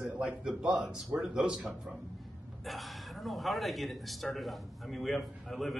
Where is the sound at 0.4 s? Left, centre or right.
Centre.